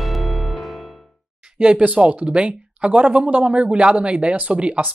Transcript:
E aí pessoal, tudo bem? Agora vamos dar uma mergulhada na ideia sobre as